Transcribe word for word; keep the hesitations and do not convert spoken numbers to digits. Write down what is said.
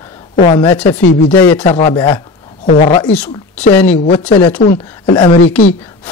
ومات في بداية الرابعة. هو الرئيس الثاني والثلاثون الأمريكي.